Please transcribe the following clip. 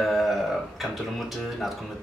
ከምቲ ልሙድ ናትኩም።